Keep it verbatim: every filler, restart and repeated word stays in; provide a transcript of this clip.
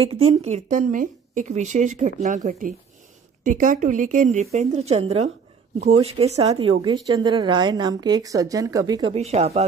एक दिन कीर्तन में एक विशेष घटना घटी। टिकाटुली के नृपेंद्र चंद्र घोष के साथ योगेश चंद्र राय नाम के एक सज्जन कभी कभी शाहबाग।